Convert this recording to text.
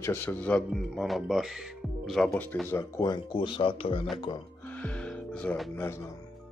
Će se ono, baš zabosti za QNQ satove neko, za, ne znam,